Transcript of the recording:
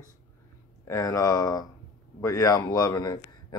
And but yeah, I'm loving it. And